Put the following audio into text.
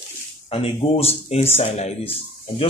and it goes inside like this. I'm just